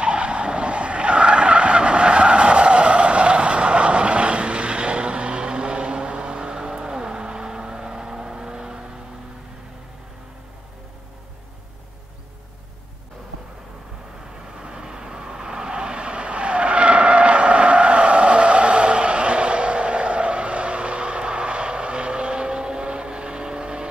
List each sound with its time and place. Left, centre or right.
0.0 s vehicle: right
14.6 s vehicle: centre